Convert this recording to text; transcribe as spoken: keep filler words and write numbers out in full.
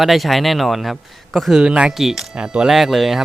ได้ใช้แน่นอนครับ ก็คือนากิอ่าตัวแรกเลยนะครับ